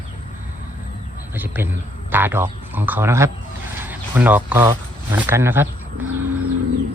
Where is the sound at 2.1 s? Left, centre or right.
Centre.